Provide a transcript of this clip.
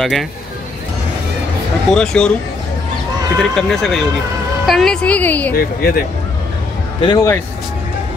आ गए हैं। मैं पूरा श्योर हूँ कि तेरी करने से गई होगी। करने से ही गई है। देखो ये देख, ये देखो गाइस।